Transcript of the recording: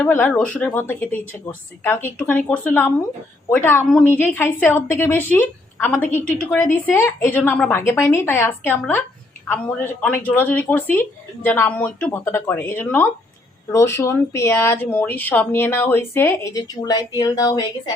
বেলা রসুনের ভর্তা খেতে ইচ্ছে করছে। কালকে একটুখানি করছিল আম্মু, ওইটা আম্মু নিজেই খাইছে অর্ধেকের বেশি, আমাদেরকে একটু একটু করে দিছে, এই জন্য আমরা ভাগে পাইনি। তাই আজকে আমরা আম্মুর অনেক জোরাজুরি করছি যেন আম্মু একটু ভর্তাটা করে। এই জন্য রসুন, পেঁয়াজ, মরিচ সব নিয়ে নেওয়া হয়েছে। এই যে চুলায় তেল দেওয়া হয়ে গেছে।